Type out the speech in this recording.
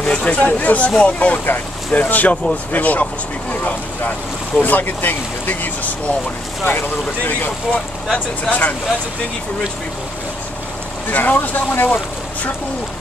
They take the small boat that shuffles people. That shuffles people around, exactly. It's like a dinghy. A dinghy is a small one, and they get a little bit bigger. That's a dinghy for rich people. Did you notice that one? They were triple.